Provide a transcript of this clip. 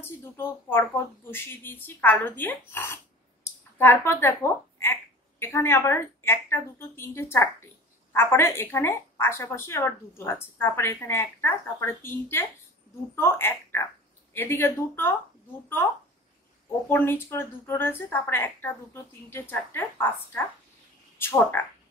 দুটো পরপর বসিয়ে দিয়েছি কালো দিয়ে। তারপর দেখো এখানে আবার একটা, দুটো, তিনটে, চারটে, তারপরে এখানে পাশাপাশি আবার দুটো আছে, তারপরে এখানে একটা, তারপরে তিনটে, দুটো, একটা, এদিকে দুটো, দুটো, ওপর নিচ করে দুটো রয়েছে, তারপরে একটা, দুটো, তিনটে, চারটে, পাঁচটা, ছটা।